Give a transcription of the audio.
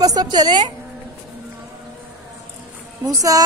बस अब चले। मूसा।